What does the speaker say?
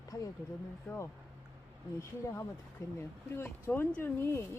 타게 걸으면서 힐링하면 좋겠네요. 그리고 좋은 점이.